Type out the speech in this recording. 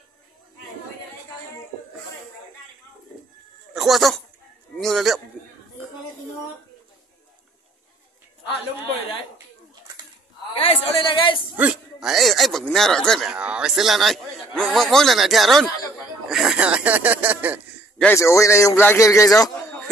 Ako ato. Niyo na diya. Ah, lumboy dai. Guys, uli na guys. Uy, ay, pag minaro ko. Ah, sila na. Mo na na diya ron. Guys, uwi na yung vlogger guys, oh.